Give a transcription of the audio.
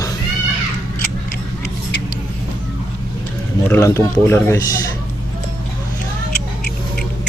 Mura lang tong polar, guys.